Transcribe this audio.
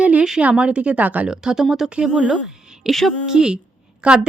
চালিয়ে সে আমার দিকে তাকালো, থতমত খেয়ে বলল, এসব কি? কাঁদতে?